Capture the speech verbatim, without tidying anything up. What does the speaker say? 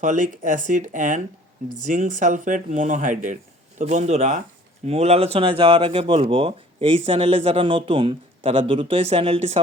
Folic acid and zinc sulphate monohydrate. তো বন্ধুরা, মূল আলোচনায় যাওয়ার আগে বলবো, এই চ্যানেলে যারা নতুন তারা দ্রুত এই চ্যানেলটি।